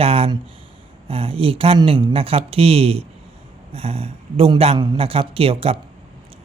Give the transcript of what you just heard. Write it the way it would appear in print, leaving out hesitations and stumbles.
ารย์ อีกท่านหนึ่งนะครับที่ โด่งดังนะครับเกี่ยวกับ